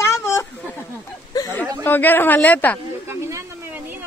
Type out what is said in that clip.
¿Con qué la maleta? Caminando me he venido.